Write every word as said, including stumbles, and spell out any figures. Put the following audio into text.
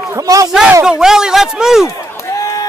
Come on, Circle, Willie, let's move.